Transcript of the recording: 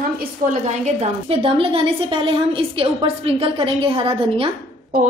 हम इसको लगाएंगे दम। इस पे दम लगाने से पहले हम इसके ऊपर स्प्रिंकल करेंगे हरा धनिया। और।